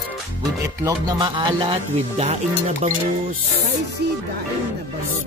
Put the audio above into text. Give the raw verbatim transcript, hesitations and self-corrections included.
With itlog na maalat, with daing na bangus. Spicy daing na bangus.